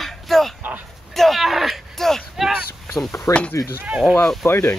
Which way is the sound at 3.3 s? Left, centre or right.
Left.